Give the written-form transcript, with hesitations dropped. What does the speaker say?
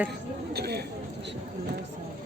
Teşekkürler, sağ olun.